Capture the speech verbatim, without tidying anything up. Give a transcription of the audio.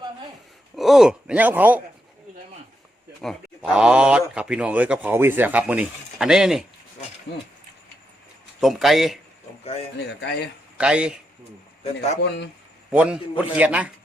เออนี่ยังกับเขา ปอดครับพี่น้องเอ้ยกับเขาวิเศษครับมื้อนี้อันนี้นี่ ต้มไก่ ต้มไก่ อันนี้ก็ไก่ ไก่ แต่ตับ ปน ปนปนเขียดนะ